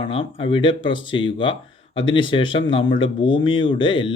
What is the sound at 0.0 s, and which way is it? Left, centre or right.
Speech, left.